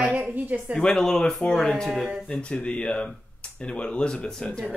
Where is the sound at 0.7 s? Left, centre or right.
Centre.